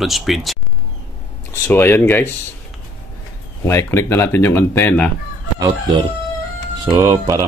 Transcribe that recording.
Speed. So ayan guys, mai-connect na natin yung antenna outdoor. So para